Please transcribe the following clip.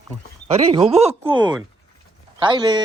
अरे ह्यो बघ कोण काय ले.